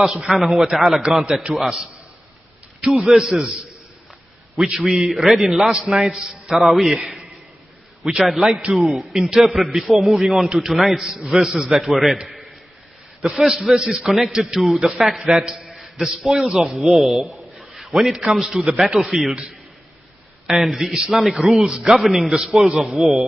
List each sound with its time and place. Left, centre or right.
0.4 s a man's voice: centre
1.5 s a man's voice: right
2.9 s a man's voice: centre
3.2 s a man's voice: centre
4.6 s a man's voice: centre
8.3 s a man's voice: centre
13.3 s a man's voice: centre
15.2 s a man's voice: centre
15.6 s a sound: centre
16.1 s a man's voice: centre
17.7 s a sound: centre
18.3 s a man's voice: centre
20.4 s a man's voice: centre